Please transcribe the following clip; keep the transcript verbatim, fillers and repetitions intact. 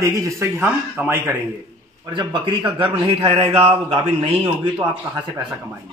देगी जिससे कि हम कमाई करेंगे। और जब बकरी का गर्भ नहीं ठहरेगा, वो गाभिन नहीं होगी, तो आप कहाँ से पैसा कमाएंगे।